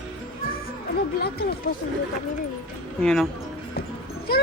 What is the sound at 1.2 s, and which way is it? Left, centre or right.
Speech, left.